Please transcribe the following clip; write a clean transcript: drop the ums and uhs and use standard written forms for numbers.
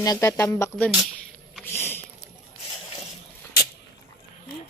Nagtatambak dun eh.